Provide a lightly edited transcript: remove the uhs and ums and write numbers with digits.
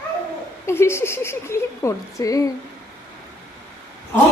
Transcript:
কি করছে?